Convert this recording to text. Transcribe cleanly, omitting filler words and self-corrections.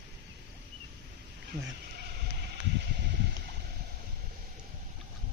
দেখেন।